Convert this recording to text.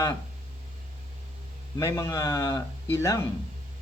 May mga ilang.